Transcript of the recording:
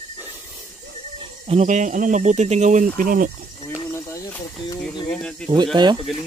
Ano kaya, anong mabuti natin gawin, Pinuno? Uwi muna tayo para Uwi tayo? Pagaling.